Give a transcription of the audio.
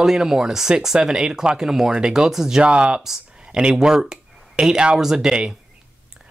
Early in the morning, 6, 7, 8 o'clock in the morning. They go to jobs and they work 8 hours a day.